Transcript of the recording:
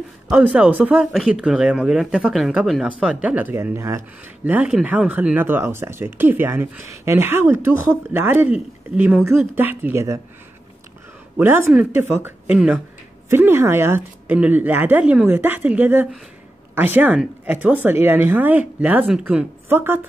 أو يساوي صفر أكيد تكون غير موجودة. اتفقنا من قبل ان اصفار الدالة لا توجد النهايات، لكن نحاول نخلي النظرة أوسع شوي. كيف يعني؟ يعني حاول تأخذ العدد اللي موجود تحت الجذر، ولازم نتفق انه في النهايات انه الاعداد اللي موجودة تحت الجذر عشان اتوصل إلى نهاية لازم تكون فقط.